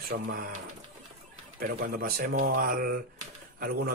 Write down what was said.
Son más. Pero cuando pasemos a alguno.